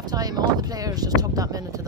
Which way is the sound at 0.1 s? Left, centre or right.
Right.